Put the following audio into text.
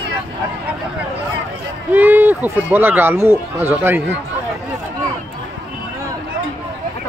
Hi khu football a galmu a zot ahi hi.